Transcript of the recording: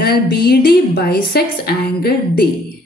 BD bisects angle D.